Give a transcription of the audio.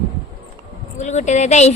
పూలు కుట్టేదైతే.